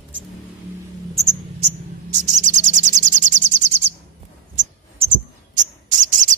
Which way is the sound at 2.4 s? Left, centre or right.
Right.